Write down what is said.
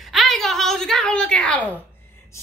I ain't gonna hold you. Go look at her.